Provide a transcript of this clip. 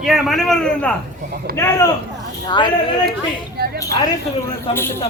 என் மனைவர் இருந்தா நேரம் வேலைக்கு அரசு சமைச்சு.